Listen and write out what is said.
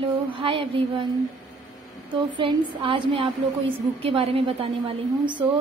Hello hi everyone. तो friends, आज मैं आप लोगों को इस बुक के बारे में बताने वाली हूँ।